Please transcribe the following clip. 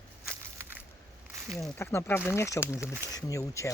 Nie no, tak naprawdę nie chciałbym, żeby coś mnie ucięło.